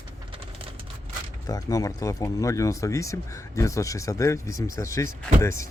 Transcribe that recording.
Так, номер телефону 098 969 86 10.